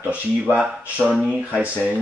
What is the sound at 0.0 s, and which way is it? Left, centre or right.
Speech, right.